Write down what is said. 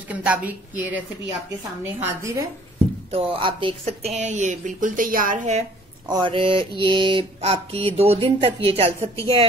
के मुताबिक ये रेसिपी आपके सामने हाजिर है। तो आप देख सकते हैं ये बिल्कुल तैयार है और ये आपकी 2 दिन तक ये चल सकती है।